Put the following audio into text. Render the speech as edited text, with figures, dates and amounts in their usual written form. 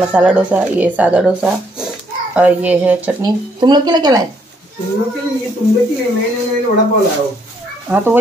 मसाला डोसा, ये सादा डोसा और ये है चटनी। तुम लोग के लिए क्या लाए? तुम लोग के लिए, मैं वड़ा पाव लाया हूँ। हाँ तो।